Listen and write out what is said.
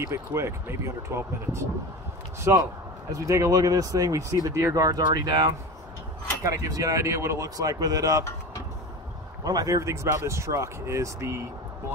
Keep it quick, maybe under 12 minutes. So, as we take a look at this thing, we see the deer guard's already down. That kind of gives you an idea what it looks like with it up. One of my favorite things about this truck is the